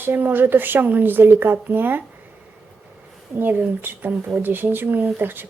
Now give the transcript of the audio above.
Może to wsiąknąć delikatnie. Nie wiem, czy tam po 10 minutach, czy